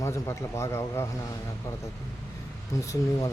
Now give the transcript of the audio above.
సమాజం పట్ల బాగా అవగాహన ఏర్పడుతుంది. మనుషుల్ని వాళ్ళ.